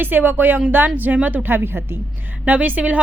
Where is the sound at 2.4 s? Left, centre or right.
Right.